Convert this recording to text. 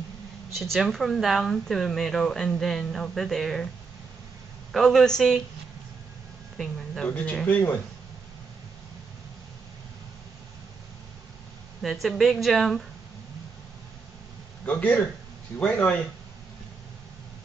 She jumped from down to the middle and then over there. Go, Lucy! Penguin's over Go get your there. penguin. That's a big jump. Go get her. She's waiting on you.